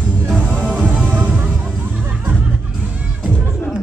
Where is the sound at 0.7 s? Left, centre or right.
Right.